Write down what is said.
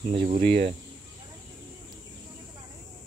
मजबूरी है।